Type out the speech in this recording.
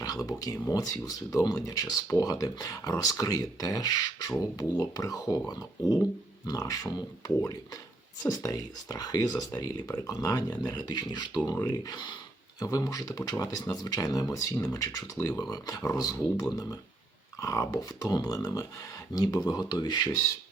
Глибокі емоції, усвідомлення чи спогади, розкриє те, що було приховано у нашому полі. Це старі страхи, застарілі переконання, енергетичні штури. Ви можете почуватись надзвичайно емоційними чи чутливими, розгубленими або втомленими, ніби ви готові щось.